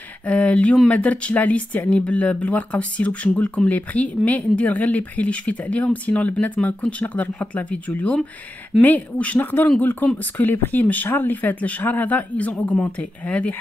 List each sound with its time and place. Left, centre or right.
0.3 s speech: left
8.8 s speech: left
9.4 s speech: left